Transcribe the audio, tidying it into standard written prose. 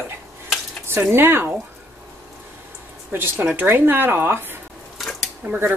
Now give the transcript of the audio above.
So now we're just going to drain that off, and we're going to